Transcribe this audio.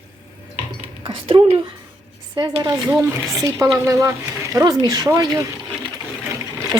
Каструлю все заразом сипала, влила, розмішаю.